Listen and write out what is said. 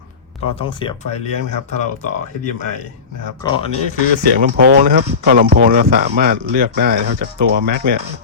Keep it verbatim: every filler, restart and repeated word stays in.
ก็ต้องเสียบไฟเลี้ยงนะครับ ถ้าเราต่อ HDMI นะครับ ก็อันนี้คือเสียงลำโพงนะครับ ก็ลำโพงเราสามารถเลือกได้นะครับจากตัว Mac เนี่ย